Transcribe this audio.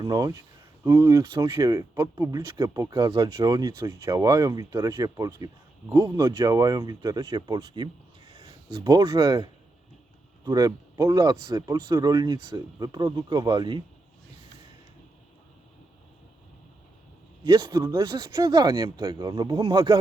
Tu chcą się pod publiczkę pokazać, że oni coś działają w interesie polskim. Gówno działają w interesie polskim. Zboże, które Polacy, polscy rolnicy wyprodukowali, jest trudność ze sprzedaniem tego, no bo